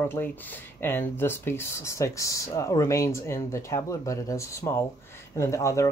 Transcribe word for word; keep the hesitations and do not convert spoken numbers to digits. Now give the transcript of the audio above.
And this piece sticks, uh, remains in the tablet, but it is small. And then the other